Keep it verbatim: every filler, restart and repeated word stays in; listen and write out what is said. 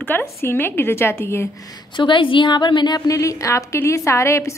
कर सी में गिर जाती है। सो गाइज यहाँ पर मैंने अपने लिए आपके लिए सारे एपिसोड।